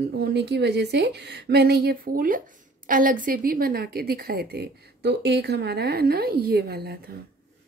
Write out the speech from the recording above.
होने की वजह से मैंने ये फूल अलग से भी बना के दिखाए थे। तो एक हमारा है ना ये वाला था।